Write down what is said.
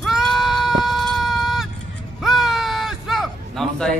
Namsai.